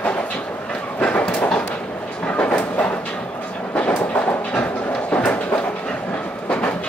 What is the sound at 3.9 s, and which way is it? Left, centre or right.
Train, left.